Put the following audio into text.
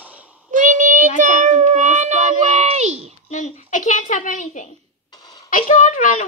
We need to run away. No, I can't tap anything. I can't run.